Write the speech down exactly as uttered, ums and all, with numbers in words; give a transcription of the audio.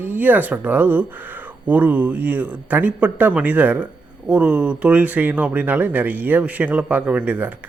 Aspect. அதாவது ஒரு தனிப்பட்ட மனிதர் ஒரு தொழில் செய்யணும் அப்படின்னாலே நிறைய விஷயங்களை பார்க்க வேண்டியதாக இருக்குது.